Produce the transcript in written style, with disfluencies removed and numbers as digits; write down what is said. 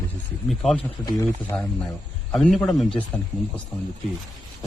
చేసేసి మీకు కావాల్సినటువంటి ఏవైతే సహాయం ఉన్నాయో అవన్నీ కూడా మేము చేస్తానికి ముందుకు వస్తామని చెప్పి.